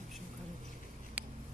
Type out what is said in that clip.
Şimdi.